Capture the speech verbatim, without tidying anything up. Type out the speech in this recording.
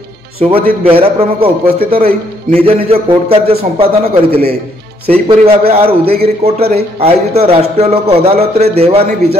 ଶୁଭଜିତ ବେହେରା ପ୍ରମୁଖ ଉପସ୍ଥିତ ରହି ନିଜ ନିଜ କୋର୍ଟ କାର୍ଯ୍ୟ ସମ୍ପାଦନ କରିଥିଲେ। ସେହିପରି ଭାବେ ଆର୍ ଉଦୟଗିରି କୋର୍ଟଠାରେ ଆୟୋଜିତ ରାଷ୍ଟ୍ରୀୟ ଲୋକ ଅଦାଲତରେ ଦେୱାନୀ ବିଚାର।